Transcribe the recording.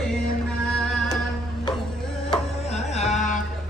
นาน